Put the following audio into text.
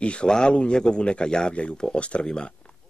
I hvalu njegovu neka javljaju po ostrvima.